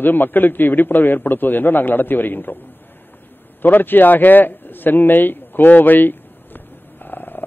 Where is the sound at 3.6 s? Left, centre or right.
Left.